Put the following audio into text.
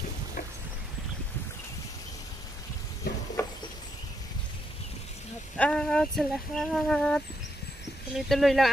Shout out sa lahat. Tuloy-tuloy lang.